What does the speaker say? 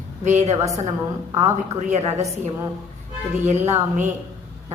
வேத வசனமும் ஆவிக்குரிய ரகசியமும் இது எல்லாமே.